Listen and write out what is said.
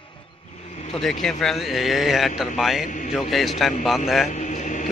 तो देखिए फ्रेंड्स, ये है टरबाइन जो कि इस टाइम बंद है।